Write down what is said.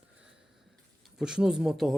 Почну з.